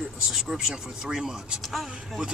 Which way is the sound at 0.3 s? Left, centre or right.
Centre.